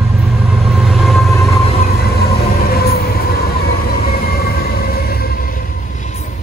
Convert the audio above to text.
(no speech)